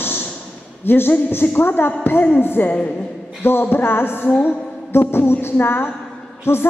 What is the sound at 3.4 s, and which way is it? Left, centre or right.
A woman's voice, left.